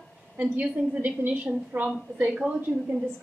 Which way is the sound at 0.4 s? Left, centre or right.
Right.